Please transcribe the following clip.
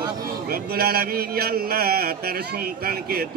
রব্বুল আলামিন, ইয়া আল্লাহ, তার সন্তানকে।